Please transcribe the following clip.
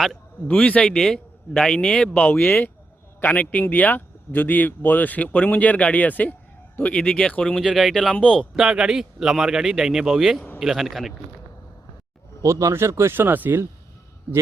আর দুই সাইডে ডাইনে বাউয়ে কানেক্টিং দিয়া যদি করিমগঞ্জের গাড়ি আছে তো এদিকে করিমগঞ্জের গাড়িটা লামবো, তার গাড়ি লামার গাড়ি ডাইনে বাউয়ে এলাখানে কানেক্টিং। বহুত মানুষের কোয়েশ্চন আছিল।